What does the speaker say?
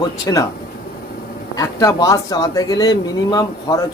হচ্ছে না। একটা বাস চালাতে গেলে মিনিমাম খরচ।